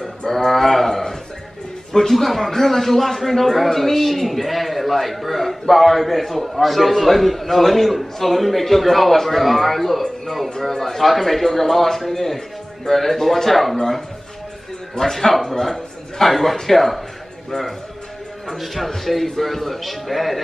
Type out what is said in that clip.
Bruh. But you got my girl at your lock screen though, bro. What you mean? She bad, like, bruh. Bro, all right, bet. So, all right, bet. So let me make your girl my lock screen. All right, look, no, bro, like. So I can make your girl my lock screen then. Bro, that's but watch out, bro. Watch out, bro. All right, watch out, bro. I'm just trying to tell you, bro. Look, she bad.